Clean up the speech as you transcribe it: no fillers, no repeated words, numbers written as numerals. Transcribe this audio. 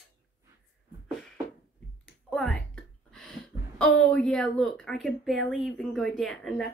Like, oh yeah, look, I can barely even go down, and that's